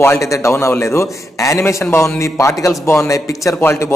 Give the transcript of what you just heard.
Quality అయితే down అవ్వలేదు. Animation బాగుంది, పార్టికల్స్ బాగున్నాయి, పిక్చర్ క్వాలిటీ.